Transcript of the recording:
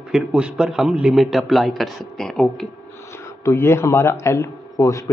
फिर उस पर हम लिमिट अप्लाई कर सकते हैं। ओके, तो ये हमारा एल।